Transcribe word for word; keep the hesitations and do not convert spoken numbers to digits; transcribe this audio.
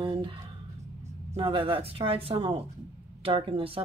And now that that's dried some, I'll darken this up.